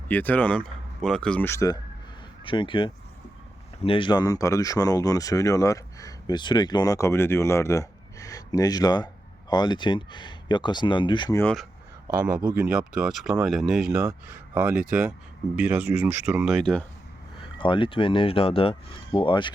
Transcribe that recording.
Yeter Hanım buna kızmıştı. Çünkü Necla'nın para düşmanı olduğunu söylüyorlar ve sürekli ona kabul ediyorlardı. Necla Halit'in yakasından düşmüyor ama bugün yaptığı açıklamayla Necla Halit'e biraz üzmüş durumdaydı. Halit ve Necla da bu aşk.